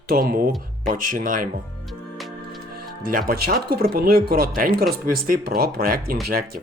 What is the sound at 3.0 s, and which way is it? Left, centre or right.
Speech, right.